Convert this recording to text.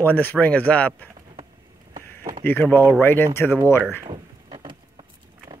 When the spring is up, you can roll right into the water.